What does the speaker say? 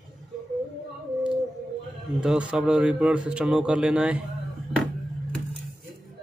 दोस्तों आप लोग reproductive system no कर लेना है।